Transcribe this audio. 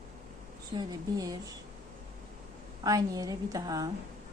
Şöyle bir, aynı yere bir daha.